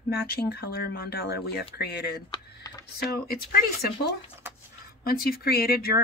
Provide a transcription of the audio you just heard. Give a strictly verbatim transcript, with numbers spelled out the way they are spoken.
matching color mandala we have created. So it's pretty simple. Once you've created your